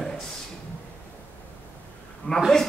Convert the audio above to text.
Interessi. Ma questo